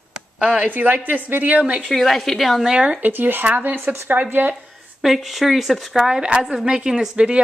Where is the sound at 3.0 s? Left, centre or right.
Right.